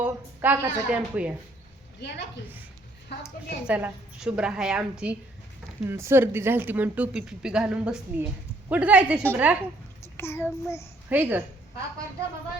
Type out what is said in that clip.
काकाचा tempo या. चला, शुभ्रा हाय आमची. सर्दी झालती म्हणून टोपी फिपी घालून बसली आहे. कुठं जायचंय शुभ्रा? होय ग.